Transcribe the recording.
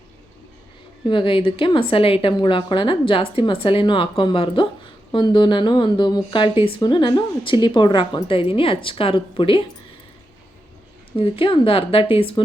ಇವಾಗ ಇದಕ್ಕೆ ಮಸಾಲೆ ಐಟಮ್ಗಳು ಹಾಕ್ಕೊಳ್ಳೋಣ. ಜಾಸ್ತಿ ಮಸಾಲೆನೂ ಹಾಕ್ಕೊಬಾರ್ದು. ನಾನು ಒಂದು 3/4 ಟೀ ಸ್ಪೂನು ನಾನು ಚಿಲ್ಲಿ ಪೌಡ್ರ್ ಹಾಕ್ಕೊತಾ ಇದ್ದೀನಿ, ಅಚ್ಚ ಖಾರದ ಪುಡಿ. ಇದಕ್ಕೆ ಒಂದು ಅರ್ಧ ಟೀ ಸ್ಪೂನ್.